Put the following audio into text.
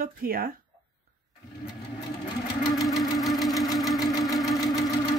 Up here.